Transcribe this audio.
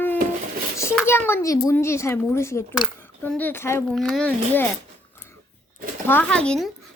신기한 건지 뭔지 잘 모르시겠죠? 그런데 잘 보면은 이게 과학인.